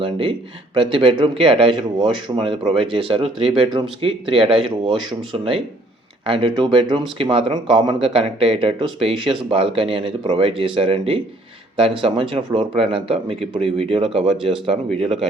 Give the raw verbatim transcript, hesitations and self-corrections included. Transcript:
అండి. ప్రతి బెడ్రూమ్కి అటాచ్డ్ వాష్రూమ్ అనేది ప్రొవైడ్ చేశారు. త్రీ బెడ్రూమ్స్కి three attached washrooms ఉన్నాయి. అండ్ టూ బెడ్రూమ్స్కి మాత్రం కామన్గా కనెక్ట్ అయ్యేటట్టు స్పేషియస్ బాల్కనీ అనేది ప్రొవైడ్ చేశారండి. దానికి సంబంధించిన ఫ్లోర్ ప్లాన్ అంతా మీకు ఇప్పుడు ఈ వీడియోలో కవర్ చేస్తాను. వీడియోలో.